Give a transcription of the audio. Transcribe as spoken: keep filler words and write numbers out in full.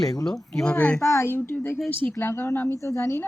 এগুলো কিভাবে? হ্যাঁ, তা ইউটিউব দেখেই শিখলাম, কারণ আমি তো জানি না।